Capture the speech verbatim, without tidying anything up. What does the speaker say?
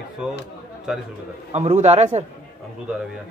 एक सौ चालीस रुपये तक। अमरूद आ रहा है सर? अमरूद आ रहा है भैया।